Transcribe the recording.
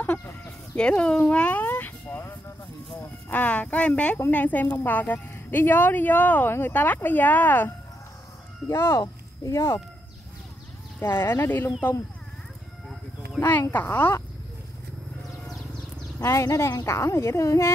Dễ thương quá. À, có em bé cũng đang xem con bò kìa. Đi vô, đi vô, người ta bắt bây giờ. Đi vô, đi vô. Trời ơi, nó đi lung tung. Nó ăn cỏ. Đây, nó đang ăn cỏ mà dễ thương ha.